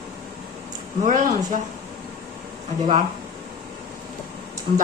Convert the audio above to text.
Mura lang siya. Ah, diba? Ang